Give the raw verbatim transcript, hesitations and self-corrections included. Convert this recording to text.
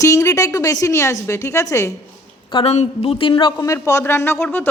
চিংড়িটা একটু বেশি নিয়ে আসবে, ঠিক আছে? কারণ দু তিন রকমের পদ রান্না করবো তো।